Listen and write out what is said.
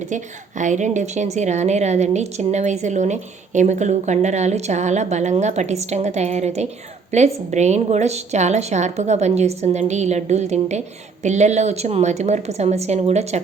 Iron deficiency రానే రాదండి. చిన్న వయసులోనే ఎముకలు, కండరాలు చాలా బలంగా పటిష్టంగా తయారవుతాయి. ప్లస్ బ్రెయిన్ కూడా చాలా షార్ప్గా పనిచేస్తుందండి ఈ లడ్డూలు తింటే. పిల్లల్లో వచ్చే మతిమరుపు సమస్యను కూడా.